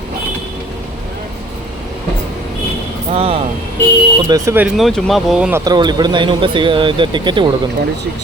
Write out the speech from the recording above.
അപ്പോൾ ബസ് വരുന്നു, ചുമ്മാ പോകുന്നു, അത്രേ ഉള്ളൂ. ഇവിടുന്ന് അതിന് മുമ്പ് ഇത് ടിക്കറ്റ് കൊടുക്കുന്നു.